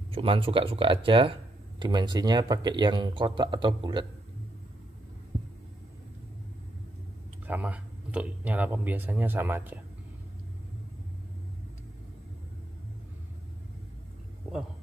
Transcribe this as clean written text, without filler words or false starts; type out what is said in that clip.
Cuman suka-suka aja, dimensinya pakai yang kotak atau bulat. Sama, untuk nyala pembiasannya sama aja. Wow.